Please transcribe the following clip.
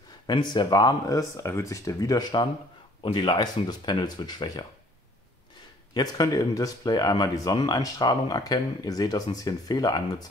Wenn es sehr warm ist, erhöht sich der Widerstand und die Leistung des Panels wird schwächer. Jetzt könnt ihr im Display einmal die Sonneneinstrahlung erkennen. Ihr seht, dass uns hier ein Fehler angezeigt